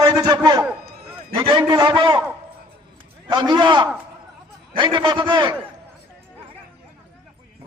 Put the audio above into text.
అయితే చెప్పు, నీకేంటి లాభం? నీయా ఏంటి పద్ధతి?